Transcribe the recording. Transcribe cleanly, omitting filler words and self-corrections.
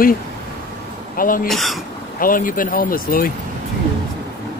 How long you been homeless, Louie? 2 years.